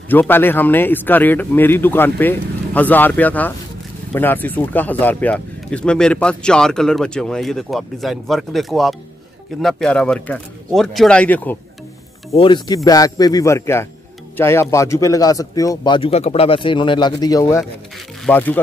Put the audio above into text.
जो पहले हमने इसका रेट मेरी दुकान पे 1000 रुपया था, बनारसी सूट का 1000 रुपया। इसमें मेरे पास 4 कलर बचे हुए हैं। ये देखो आप डिजाइन, वर्क देखो आप, कितना प्यारा वर्क है, और चौड़ाई देखो, और इसकी बैक पे भी वर्क है। चाहे आप बाजू पे लगा सकते हो, बाजू का कपड़ा वैसे इन्होंने लग दिया हुआ है, बाजू का।